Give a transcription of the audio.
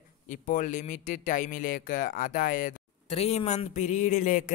ഇപ്പോൾ ലിമിറ്റഡ് ടൈമിലേക്ക്, അതായത് 3 മന്ത് പീരീഡിലേക്ക്.